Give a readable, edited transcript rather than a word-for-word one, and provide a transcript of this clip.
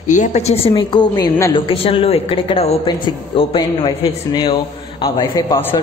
ఈ యాప్ వచ్చేసి మీకు మీ ఉన్న లొకేషన్లో ఎక్కడెక్కడ ఓపెన్ వైఫైస్ ఉన్నాయో ఆ వైఫై పాస్వర్డ్.